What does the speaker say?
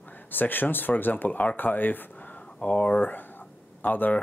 sections, for example archive or other.